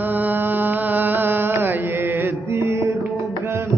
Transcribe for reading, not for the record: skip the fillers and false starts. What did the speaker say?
ఎదిరుగ.